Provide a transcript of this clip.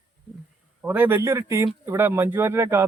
അതേ വലിയൊരു ടീം ഇവിടെ മഞ്ജു വാര്യരെ.